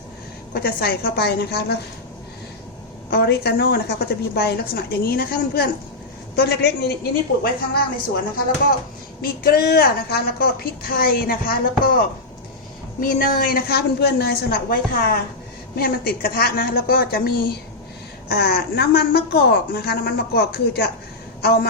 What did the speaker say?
ก็จะใส่เข้าไปนะคะแล้ว ออริกาโน่นะคะ ก็จะมีใบลักษณะอย่างนี้นะคะเพื่อนๆต้นเล็กๆนี่ปลูกไว้ข้างล่างในสวนนะคะ แล้วก็มีเกลือนะคะ แล้วก็พริกไทยนะคะ แล้วก็ มีเนยนะคะเพื่อนๆเนยสำหรับไว้ทาไม่ให้มันติดกระทะนะ แล้วก็จะมี น้ำมันมะกอกนะคะ น้ำมันมะกอกคือจะเอามา